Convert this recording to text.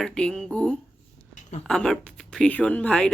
Dengue আমার ভীষণ।